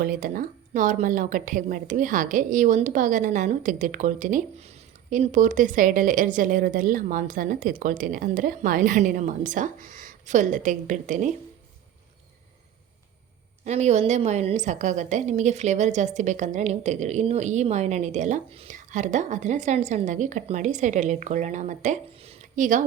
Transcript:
ಇದನ್ನು ನಾರ್ಮಲ್ ನಾವು ಕಟ್ ಹೇಗೆ ಮಾಡ್ತೀವಿ ಹಾಗೆ ಈ ಒಂದು ಭಾಗನ ನಾನು ತೆಗೆದಿಟ್ಕೊಳ್ತೀನಿ. ಇನ್ನು ಪೂರ್ತಿ ಸೈಡಲ್ಲಿ ಎರ್ಜಲ್ಲಿರೋದೆಲ್ಲ ಮಾಂಸನ ತೆಗೆದುಕೊಳ್ತೀನಿ. ಅಂದರೆ ಮಾವಿನ ಹಣ್ಣಿನ ಮಾಂಸ ಫುಲ್ ತೆಗೆದುಬಿಡ್ತೀನಿ. ನಮಗೆ ಒಂದೇ ಮಾವಿನ ಹಣ್ಣು ಸಾಕಾಗುತ್ತೆ. ನಿಮಗೆ ಫ್ಲೇವರ್ ಜಾಸ್ತಿ ಬೇಕಂದರೆ ನೀವು ತೆಗೆದಿಡಿ. ಇನ್ನು ಈ ಮಾವಿನ ಹಣ್ಣು ಇದೆಯಲ್ಲ ಅರ್ಧ, ಅದನ್ನು ಸಣ್ಣ ಸಣ್ಣದಾಗಿ ಕಟ್ ಮಾಡಿ ಸೈಡಲ್ಲಿ ಇಟ್ಕೊಳ್ಳೋಣ. ಮತ್ತು ಈಗ.